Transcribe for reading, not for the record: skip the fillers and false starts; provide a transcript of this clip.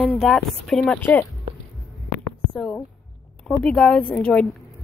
And that's pretty much it. So, hope you guys enjoyed.